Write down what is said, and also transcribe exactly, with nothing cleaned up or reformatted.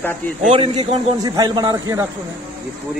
और इनकी कौन कौन सी फाइल बना रखी है डॉक्टर ने? ये पूरी।